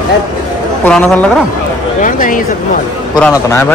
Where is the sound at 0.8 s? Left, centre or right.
Centre.